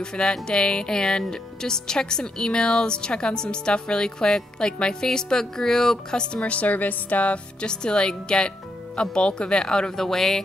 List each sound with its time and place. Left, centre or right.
0.0 s speech: centre
7.6 s speech: centre